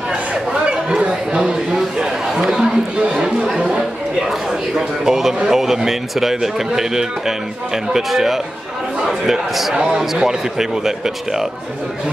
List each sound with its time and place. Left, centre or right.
0.7 s chatter: centre
4.7 s speech: centre
9.8 s speech: centre